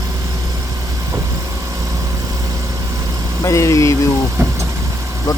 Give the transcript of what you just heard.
ไม่ได้รีวิว รถ